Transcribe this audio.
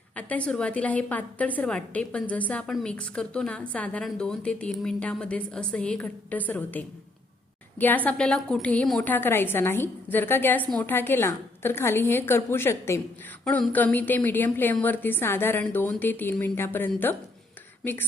आता सुरुवातीला हे पातळसर वाटते, पण जसं आपण मिक्स करतो ना, साधारण 2 ते 3 मिनिटांमध्येच असं हे घट्टसर होते. गॅस आपल्याला कुठेही मोठा करायचा नाही. जर का गॅस मोठा केला तर खाली हे करपू शकते, म्हणून कमी ते मीडियम फ्लेमवरती साधारण 2 ते 3 मिनिटांपर्यंत मिक्स.